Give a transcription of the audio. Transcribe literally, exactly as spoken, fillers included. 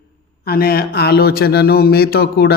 అనే ఆలోచనను మీతో కూడా.